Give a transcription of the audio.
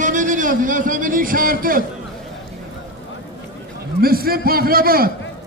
Yozing, Asamidin Shahrtut. Muslim Paxrabod.